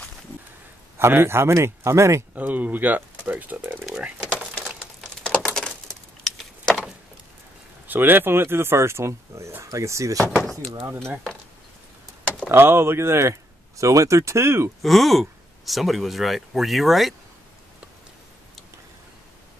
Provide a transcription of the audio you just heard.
How many? How many? How many? Oh, we got break stuff everywhere. So we definitely went through the first one. Oh yeah, I can see the see the round in there. Oh, look at there. So it went through two. Ooh, somebody was right. Were you right?